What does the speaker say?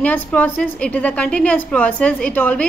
Process. It is a continuous process. It always